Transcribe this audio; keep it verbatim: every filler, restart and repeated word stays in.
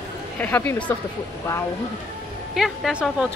Helping to serve the food. Wow. Yeah, that's all for